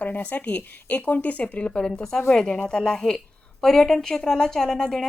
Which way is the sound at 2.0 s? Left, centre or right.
Centre.